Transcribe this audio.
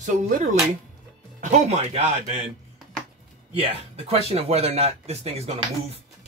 So literally, oh my God, man. Yeah, the question of whether or not this thing is going to move.